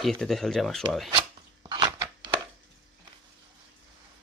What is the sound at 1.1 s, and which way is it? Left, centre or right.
Chopping, centre.